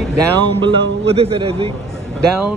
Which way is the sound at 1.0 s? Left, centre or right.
Right.